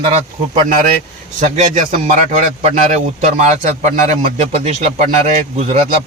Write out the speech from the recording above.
खूप पडणार आहे. सगळ्यात जास्त मराठवाड्यात पडणार आहे, उत्तर महाराष्ट्रात पडणार आहे, मध्य प्रदेशला पडणार आहे, गुजरातला.